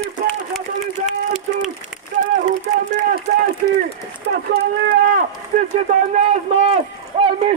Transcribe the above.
Υπάρχα των ιδεών τους δεν έχουν καμία θέση στα σχολεία της γειτονιάς μας. Εμείς.